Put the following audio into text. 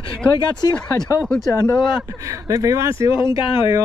佢而家黐埋咗埲牆度啊！你俾翻少空間佢喎。